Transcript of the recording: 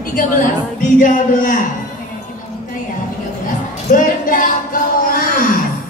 13. 13. Oke, kita buka ya, 13. Benda kelas.